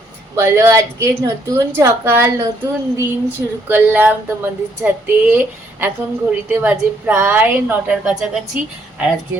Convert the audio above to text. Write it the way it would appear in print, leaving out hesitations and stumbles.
বলো, আজকে নতুন সকাল, নতুন দিন শুরু করলাম তোমাদের সাথে। এখন ঘড়িতে বাজে প্রায় 9টার কাছাকাছি, আর আজকে